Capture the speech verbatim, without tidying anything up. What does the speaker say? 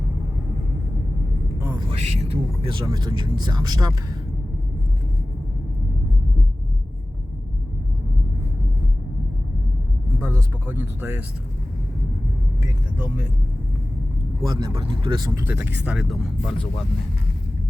O właśnie, tu wjeżdżamy w tą dzielnicę Amstab. Bardzo spokojnie tutaj jest. Piękne domy. Ładne, bardzo niektóre są tutaj, taki stary dom, bardzo ładny.